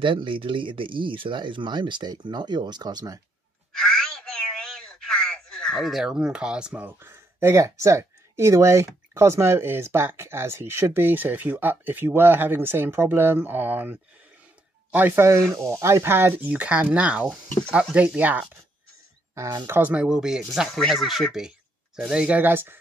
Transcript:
Accidentally deleted the E, so that is my mistake, not yours, Cozmo. Hi there, Cozmo. Hi there, Cozmo. There you go. So either way, Cozmo is back as he should be. So if you were having the same problem on iPhone or iPad, you can now update the app and Cozmo will be exactly as he should be. So there you go, guys.